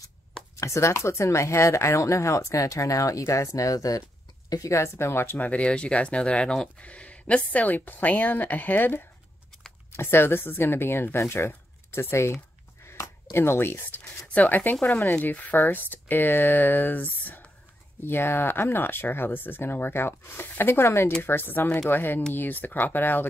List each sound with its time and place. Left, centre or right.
0.6 s speech: left
5.5 s speech: centre; by 12.4 s left
12.8 s a sound: left
14.2 s speech: left